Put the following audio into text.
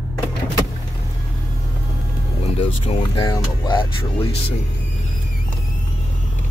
The window's going down, the latch releasing.